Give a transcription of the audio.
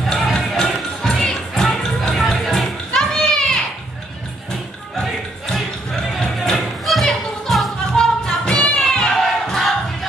Kami! Kami ang tumutuwa sa ako, kami!